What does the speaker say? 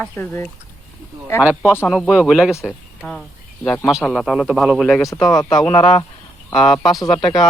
আসছে যে। মানে 95 ভুলে গেছে। হ্যাঁ। যাক মাশাআল্লাহ, তাহলে তো ভালো ভুলে গেছে। তো তা ওনারা 5,000 টাকা।